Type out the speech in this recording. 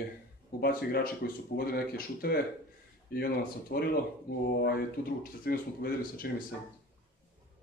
Ubacio igrače koji su pogodili neke šuteve i onda nam se otvorilo. Ovaj, tu drugu četvrtinu smo pobedili sa, čini mi se,